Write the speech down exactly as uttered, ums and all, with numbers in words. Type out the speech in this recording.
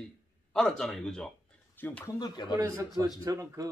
알았잖아요, 그죠? 지금 큰 걸 깨달은 거예요, 그래서 그 사실. 저는 그.